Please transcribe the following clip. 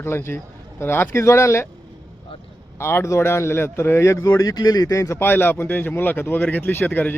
पाटलांची. तर आज किती जोड्या आणल्या? आठ जोड्या आणलेल्या आहेत. तर एक जोड इकलेली, त्यांचं पाहिलं आपण, त्यांची मुलाखत वगैरे घेतली शेतकऱ्याची.